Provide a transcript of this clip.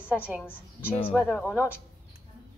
Settings. Choose No. whether or not.